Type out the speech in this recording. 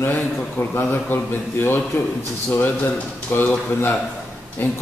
En concordancia con el 28, inciso B del Código Penal. En